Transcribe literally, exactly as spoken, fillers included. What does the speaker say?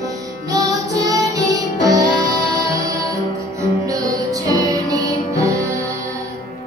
No turning back, no turning back.